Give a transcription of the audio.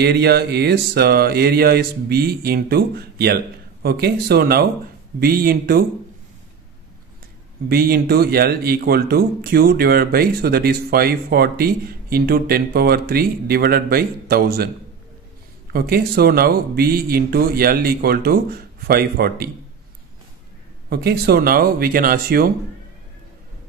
Area is B into L. Okay, so now B into L equal to Q divided by, so that is 540 into 10 power 3 divided by 1000. Okay, so now B into L equal to 540. Okay, so now we can assume.